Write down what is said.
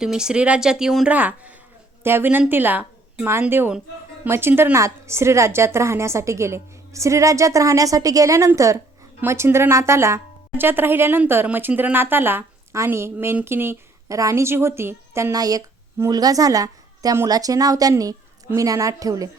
तुम्ही श्रीराज्यात येऊन राहा. त्या विनंतीला मान देऊन मच्छिंद्रनाथ श्रीराज्यात राहण्यासाठी गेले. श्रीराज्यात राहण्यासाठी गेल्यानंतर मच्छिंद्रनाथाला राज्यात राहिल्यानंतर मच्छिंद्रनाथाला आणि मेनकिनी राणी जी होती त्यांना एक मुलगा झाला. त्या मुलाचे नाव त्यांनी मीनानाथ ठेवले.